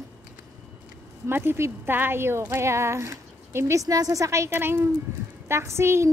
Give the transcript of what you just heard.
Matipid tayo. Kaya, imbis na sasakay ka ng taxi,